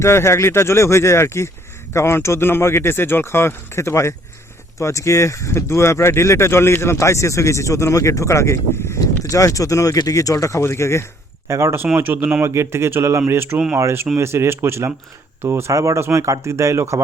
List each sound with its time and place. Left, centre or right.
0.0 s speech: left
11.4 s speech: right
12.4 s speech: right